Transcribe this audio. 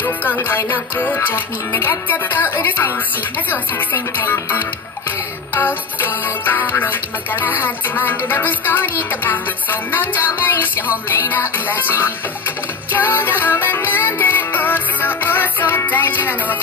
よく考えなくちゃ。みんながちょっとうるさいし、まずは作戦会議。オッケーだね、今から始まるラブストーリーとかそんなんじゃないし本命なんだし、今日が本番なんて嘘嘘、大事なのは。